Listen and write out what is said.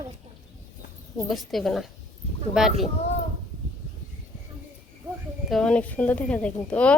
বুঝতে হবে না বালি তো অনেক সুন্দর দেখা যায় কিন্তু। ও।